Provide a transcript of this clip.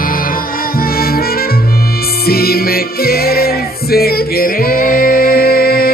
Si me quieren, sé querer.